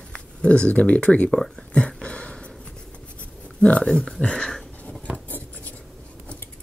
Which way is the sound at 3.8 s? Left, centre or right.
Centre.